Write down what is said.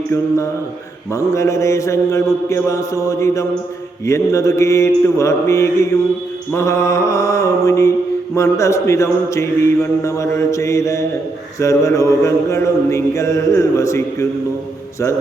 മംഗലദേശങ്ങൾ മുഖ്യവാസോചിതം എന്നതു കേട്ടു വാൽമീകിയും മഹാമുനി മന്ദസ്മിതം ചെയ്തി വണ്ണമരുൾ ചെയ്ത് സർവലോകങ്ങളും നിങ്ങൾ വസിക്കുന്നു.